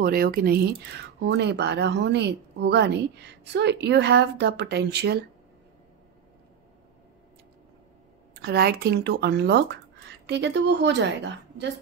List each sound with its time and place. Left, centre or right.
0.0 s speech: right
8.4 s speech: right